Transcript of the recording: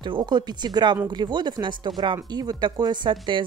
Около 5 грамм углеводов на 100 грамм и вот такое соте.